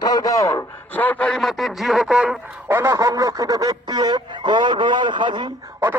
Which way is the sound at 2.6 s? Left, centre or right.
Right.